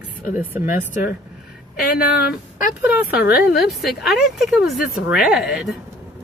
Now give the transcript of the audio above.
Of the semester. And I put on some red lipstick. I didn't think it was this red.